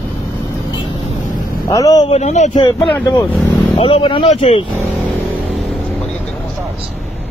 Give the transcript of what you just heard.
Aló, buenas noches, párate vos. Aló, buenas noches. Pariente, ¿cómo estás?